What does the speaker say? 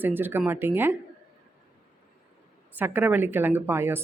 செஞ்சுருக்க மாட்டீங்க. சக்கரவள்ளி கிழங்கு பாயாசம்.